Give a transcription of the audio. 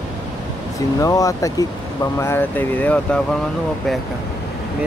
Si no, hasta aquí vamos a dejar este video. De todas formas no hubo pesca.